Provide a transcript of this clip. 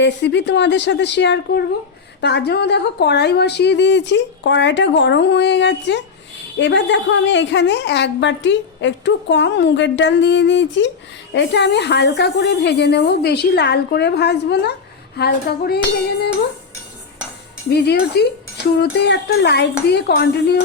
Recipe তোমাদের সাথে share করব। তার জন্য দেখো কড়াই বসিয়ে দিয়েছি, কড়াইটা গরম হয়ে গেছে। এবার দেখো আমি এখানে এক বাটি একটু কম মুগের ডাল নিয়ে নিয়েছি। এটা আমি হালকা করে ভেজে নেব, বেশি লাল করে ভাজবো না, হালকা করেই ভেজে নেব। ভিডিওটি শুরুতেই একটা লাইক দিয়ে কন্টিনিউ।